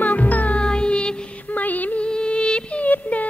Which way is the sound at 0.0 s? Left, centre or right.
Left.